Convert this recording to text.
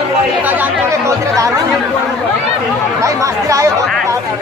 मासतिर आयो।